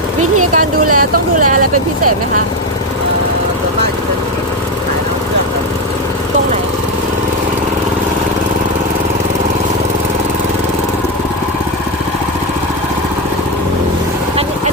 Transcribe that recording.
วิธีการดูแลต้องดูแลอะไรเป็นพิเศษไหมคะ ส่วนมากจะเป็น ถ่ายน้ำเครื่องครับ ตรงไหน อัน